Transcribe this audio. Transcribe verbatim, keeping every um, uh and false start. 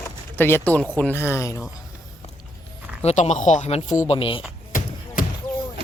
แต่เลียตูนคุณหายเนาะ ก็ต้องมาเคาะให้มันฟูบ่แม่